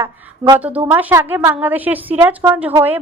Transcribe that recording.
গত 2 মাস আগে বাংলাদেশের সিরাজগঞ্জ হয়ে।